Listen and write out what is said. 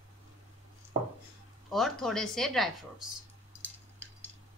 और थोड़े से ड्राई फ्रूट्स।